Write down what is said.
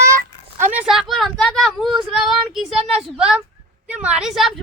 અમે સાપો રમતા હતા, હું, શ્રવણ, કિશન ને શુભમ. તે મારી સાપ.